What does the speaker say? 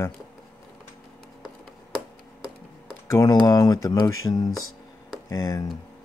Going along with the motions and